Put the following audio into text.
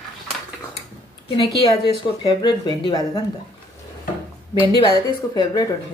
किनकि आज यसको फेभरेट भेन्डी भाजा छ नि त। भेन्डी भाजा चाहिँ यसको फेभरेट हो नि।